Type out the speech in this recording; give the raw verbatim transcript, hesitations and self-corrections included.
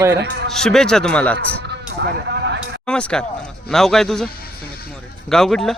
शुभेच्छा तुम्हाला आज. नमस्कार, नाव काय तुझं? सुमित मोरे. गाव कुठलं?